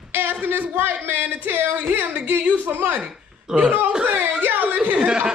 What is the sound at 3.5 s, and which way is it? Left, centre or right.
Speech, right.